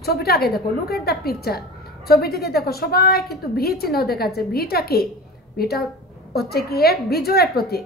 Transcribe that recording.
ছবিটা আগে দেখো, look at the picture. ছবিটিকে দেখো, সবাই কিন্তু ভি চিহ্ন দেখাচ্ছে। ভিটা কি? ভিটা হচ্ছে কি বিজয়ের প্রতীক।